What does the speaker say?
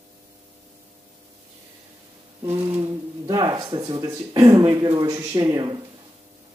Да, кстати, вот эти мои первые ощущения.